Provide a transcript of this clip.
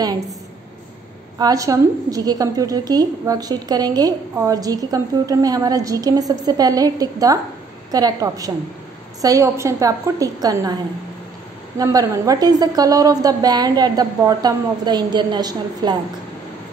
Friends, आज हम GK computer की वर्कशीट करेंगे और जीके कंप्यूटर में हमारा जीके में सबसे पहले tick the correct option, सही ऑप्शन पे आपको टिक करना है। Number 1, what is the colour of the band at the bottom of the Indian national flag?